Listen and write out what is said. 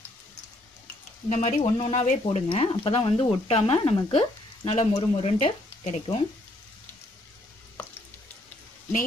இந்த மாதிரி ஒன்று ஒன்றாவே போடுங்க. அப்போ தான் வந்து ஒட்டாமல் நமக்கு நல்லா மொறு மொறுன்ட்டு கிடைக்கும். நெய்.